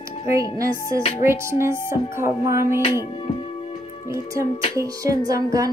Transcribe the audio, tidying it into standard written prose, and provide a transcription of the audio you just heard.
Greatness is richness. I'm called mommy. Temptations, I'm gonna.